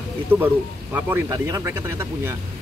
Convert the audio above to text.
Itu baru laporin. Tadinya kan mereka ternyata punya.